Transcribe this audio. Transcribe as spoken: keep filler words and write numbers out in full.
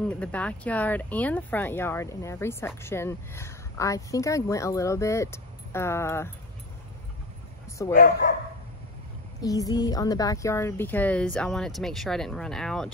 The backyard and the front yard in every section. I think I went a little bit, uh, what's the word? Easy on the backyard because I wanted to make sure I didn't run out.